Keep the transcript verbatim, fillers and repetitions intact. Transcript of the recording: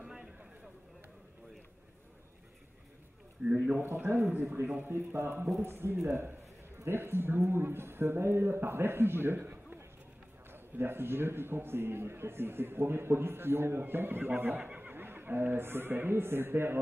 Le numéro trente et un nous est présenté par Maurice Lille, Vertiblue, une femelle par Vertigineux. Vertigineux qui compte ses, ses, ses premiers produits qui ont, qui ont trois ans. Euh, cette année, c'est le père.